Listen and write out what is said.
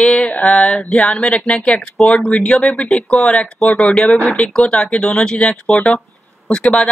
ये ध्यान में रखना है कि एक्सपोर्ट वीडियो पे भी टिक हो और एक्सपोर्ट ऑडियो पे भी टिक हो, ताकि दोनों चीज़ें एक्सपोर्ट हो। उसके बाद।